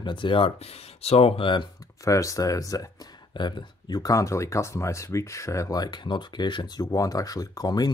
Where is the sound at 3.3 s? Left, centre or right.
Left.